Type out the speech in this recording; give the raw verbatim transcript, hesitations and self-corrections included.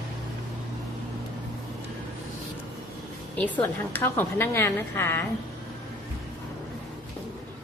นี่ส่วนทางเข้าของพนักงานนะคะ